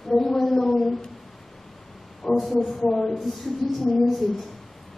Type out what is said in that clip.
Very well known also for distributing music.